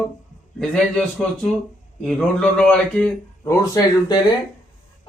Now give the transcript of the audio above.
Design చేసుకోవచ్చు. ఈ రోడ్లు ఉన్న వాళ్ళకి రోడ్ సైడ్ ఉంటేనే.